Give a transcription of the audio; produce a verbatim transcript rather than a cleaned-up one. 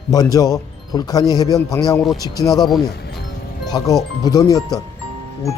먼저 돌카니 해변 방향으로 직진하다 보면 과거 무덤이었던.